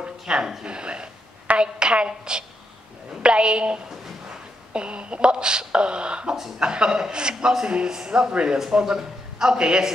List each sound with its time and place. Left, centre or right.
0.3 s a man's voice: centre